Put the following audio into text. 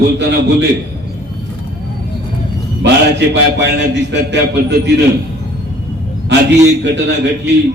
बोलताना बोलले, बाळाचे पाय पाळण्यात दिसतात त्या पद्धतीनं आधी एक घटना घडली.